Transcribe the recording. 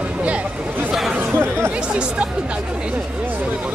Yeah. At least he's stopping though, Ken.